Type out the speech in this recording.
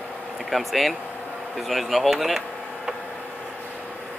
It comes in. This one is not holding it.